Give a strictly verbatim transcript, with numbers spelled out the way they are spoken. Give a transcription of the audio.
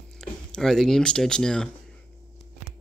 Alright, the game starts now.